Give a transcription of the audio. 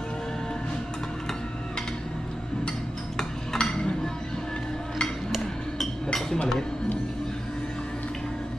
Ba't kasi maliit?